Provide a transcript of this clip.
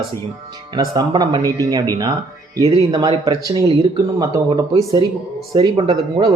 செய்யும். ஏன்னா ஸ்தம்பனம் பண்ணிட்டீங்க அப்படின்னா எதிரி இந்த மாதிரி பிரச்சனைகள் இருக்குன்னு மற்றவங்க கிட்ட போய் சரி பண்ணுறதுக்கும் கூட.